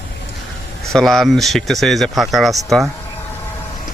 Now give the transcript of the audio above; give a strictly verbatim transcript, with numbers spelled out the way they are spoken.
চালান শিখতেছে। এই যে ফাঁকা রাস্তা।